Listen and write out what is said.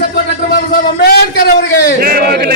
Doctor Baba Saheb Ambedkar ಅವರಿಗೆ.